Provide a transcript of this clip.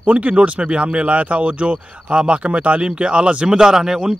उनकी नोटिस में भी हमने लाया था और जो महकमा तालीम के आला ज़िम्मेदार हैं उन।